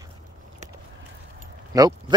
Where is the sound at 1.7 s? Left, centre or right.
Centre.